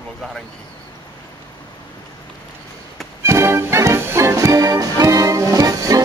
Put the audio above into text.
V zahraničí.